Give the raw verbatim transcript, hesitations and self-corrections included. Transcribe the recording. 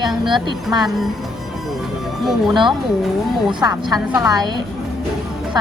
เนื้อติดมัน หมูเนอะหมูหมูสามชั้นสไลด์